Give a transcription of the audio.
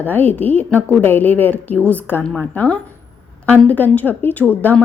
కదా, ఇది నాకు డైలీ వేర్కి యూజ్కి అనమాట. అందుకని చెప్పి చూద్దాం.